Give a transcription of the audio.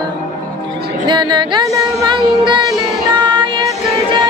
जनगण मंगलदायक।